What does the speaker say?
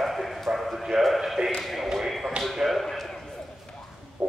In front of the judge, facing away from the judge.